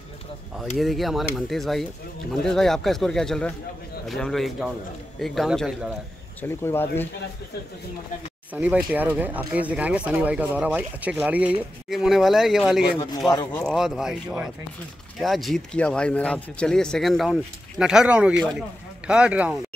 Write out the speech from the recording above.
और ये देखिए हमारे मंतेश भाई है। तो मंतेश भाई आपका स्कोर क्या चल रहा है? अभी हम लोग एक डाउन है। एक डाउन चल रहा है। चलिए कोई बात नहीं। सनी भाई तैयार हो गए, आप पेज दिखाएंगे सनी भाई का दौरा। भाई अच्छे खिलाड़ी है ये। गेम होने वाला है ये वाली गेम। बहुत भाई बहुत क्या जीत किया भाई मेरा। आप चलिए सेकंड राउंड ना थर्ड राउंड होगी वाली, थर्ड राउंड।